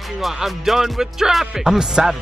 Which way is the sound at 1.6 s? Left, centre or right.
Right.